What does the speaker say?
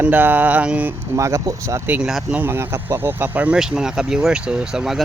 Magandang umaga po sa ating lahat, no, mga kapwa ko ka-farmers, mga ka-viewers. So sa umaga.